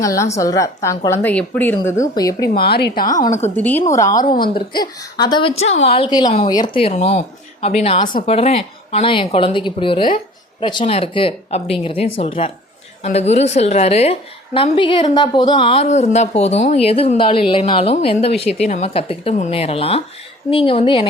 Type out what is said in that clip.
எல்லாம் சொல்கிறார். தான் குழந்தை எப்படி இருந்தது, இப்போ எப்படி மாறிட்டான், அவனுக்கு திடீர்னு ஒரு ஆர்வம் வந்திருக்கு, அதை வச்சு அவன் வாழ்க்கையில் அவனை உயர்த்திடணும் அப்படின்னு ஆசைப்படுறேன். ஆனால் என் குழந்தைக்கு இப்படி ஒரு பிரச்சனை இருக்குது அப்படிங்கிறதையும் சொல்கிறார். அந்த குரு சொல்கிறாரு, நம்பிக்கை இருந்தால் போதும், ஆர்வம் இருந்தால் போதும், எது இருந்தாலும் இல்லைனாலும் எந்த விஷயத்தையும் நம்ம கற்றுக்கிட்டு முன்னேறலாம். நீங்கள் வந்து என்னை